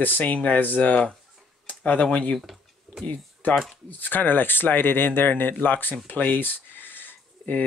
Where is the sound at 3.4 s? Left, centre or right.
Left.